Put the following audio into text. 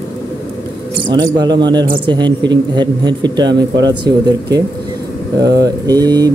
অনেক ভালো মানের হচ্ছে হ্যান্ড ফিডটা আমি করাচ্ছি ওদেরকে। এই।